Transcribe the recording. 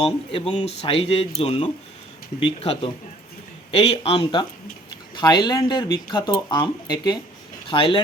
এবং সাইজের জন্য বিখ্যাত। এই আমটা থাইল্যান্ডের বিখ্যাত আম, একে থাইল্যান্ড।